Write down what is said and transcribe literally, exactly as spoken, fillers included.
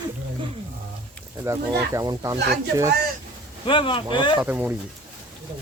দেখো কেমন টান করছে, মাছ সাথে মুড়ি।